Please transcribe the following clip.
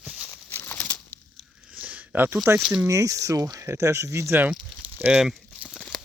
A tutaj w tym miejscu też widzę.